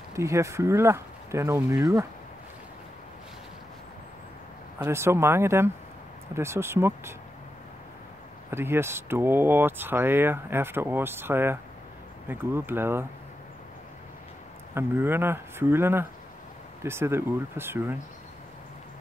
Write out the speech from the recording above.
De her fugle, det er nogle myrer. Og der er så mange af dem, og det er så smukt. Og de her store træer, efterårstræer med gule blade. Og myrerne, fuglene, det sidder ude på siden.